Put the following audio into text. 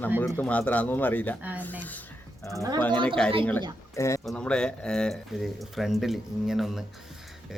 നമ്മളടുത്ത് മാത്രമാണെന്നൊന്നും അറിയില്ല. അപ്പോൾ അങ്ങനെ കാര്യങ്ങൾ. അപ്പോൾ നമ്മുടെ ഒരു ഫ്രണ്ടിൽ ഇങ്ങനെ ഒന്ന്.